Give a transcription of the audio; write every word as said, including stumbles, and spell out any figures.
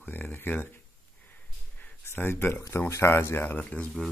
Érdekelek. Aztán így beraktam, most házi állat lesz belőle.